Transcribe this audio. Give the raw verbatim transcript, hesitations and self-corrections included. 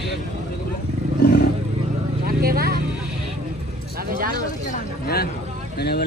मैंने।